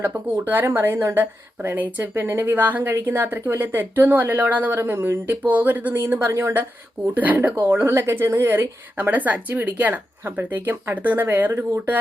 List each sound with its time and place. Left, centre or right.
0.0 s a woman's voice: right
4.8 s a woman's voice: right
7.1 s a woman's voice: right